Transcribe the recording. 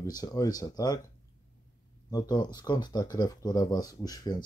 Ojca, tak? No to skąd ta krew, która was uświęca?